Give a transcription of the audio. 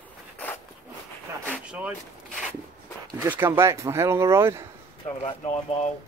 Tap each side. You just come back from how long a ride? Done about 9 mile.